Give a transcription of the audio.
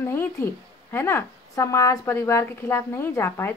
नहीं थी, है ना, समाज परिवार के खिलाफ नहीं जा पाए।